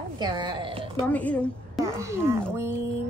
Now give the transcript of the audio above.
I got. But I'm gonna eat them. Got hot wings.